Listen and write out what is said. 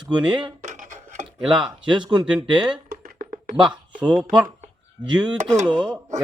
ఇలా చేసుకుని తింటే బా సూపర్. జీవితంలో.